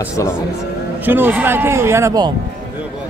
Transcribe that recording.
Assalomu alaykum. Shuni o'zimi aka, yo'q, yana bormi?